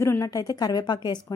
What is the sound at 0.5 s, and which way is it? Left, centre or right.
Speech, left.